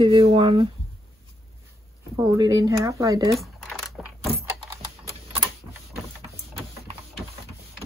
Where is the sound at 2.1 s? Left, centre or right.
Centre.